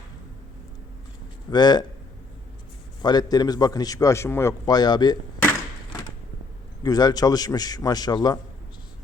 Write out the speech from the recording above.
Ve paletlerimiz bakın hiçbir aşınma yok. Bayağı bir güzel çalışmış maşallah.